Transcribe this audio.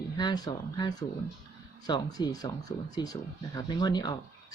52 50 24 20 40 นะครับ ในงวดนี้ออก